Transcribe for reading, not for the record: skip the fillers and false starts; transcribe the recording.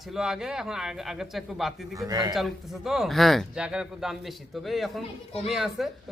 ছিল আগে, এখন আগের চেয়ে একটু বাড়তির দিকে ধান চাল উঠতেছে তো, হ্যাঁ। জায়গার একটু দাম বেশি, তবে এখন কমে আছে।